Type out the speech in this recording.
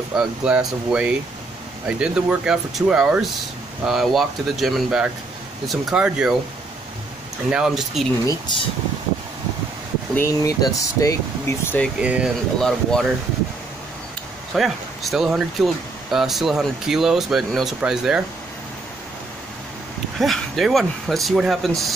A glass of whey. I did the workout for 2 hours. I walked to the gym and back, did some cardio, and now I'm just eating meat. Lean meat, that's steak, beef steak, and a lot of water. So yeah, still 100 kilos, but no surprise there. Yeah, day one. Let's see what happens.